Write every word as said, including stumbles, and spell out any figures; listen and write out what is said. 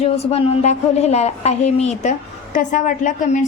Juice बनवून दाखवलेला आहे मी इथं. कसा वाटला कमेंट्स.